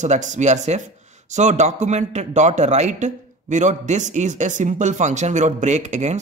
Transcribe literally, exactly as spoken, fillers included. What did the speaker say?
So that's, we are safe. So document dot write, we wrote this is a simple function. We wrote break again.